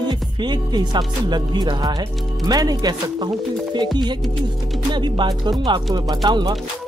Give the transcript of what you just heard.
ये फेक के हिसाब से लग भी रहा है। मैं नहीं कह सकता हूँ कि फेक ही है, क्योंकि उस पर मैं अभी बात करूंगा, आपको मैं बताऊंगा।